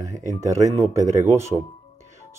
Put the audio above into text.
En terreno pedregoso.